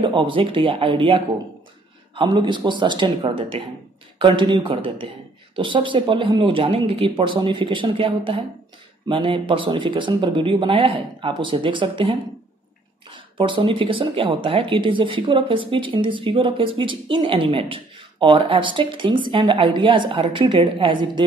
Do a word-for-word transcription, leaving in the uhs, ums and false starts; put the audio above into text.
Object या idea को हम लोग इसको सस्टेन कर देते हैं, कंटिन्यू कर देते हैं। तो सबसे पहले हम लोग जानेंगे कि पर्सोनिफिकेशन क्या होता है। मैंने पर्सोनिफिकेशन पर वीडियो बनाया है, आप उसे देख सकते हैं। पर्सोनिफिकेशन क्या होता है कि it is a figure of speech. In this figure of speech inanimate or abstract things and ideas are treated as if they।